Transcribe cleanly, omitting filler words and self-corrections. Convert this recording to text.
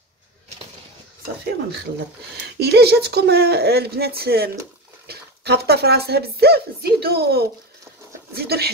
صافي ونخلط. الا جاتكم البنات قابطه في راسها بزاف زيدوا.